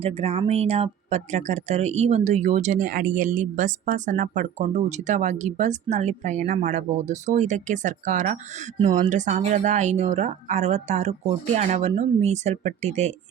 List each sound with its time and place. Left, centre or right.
0.0 s speech: right